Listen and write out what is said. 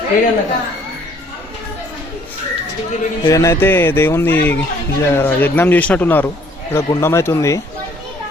ఏదైతే దేవుణ్ణి యజ్ఞం చేసినట్టున్నారు. ఇక్కడ గుండం అవుతుంది.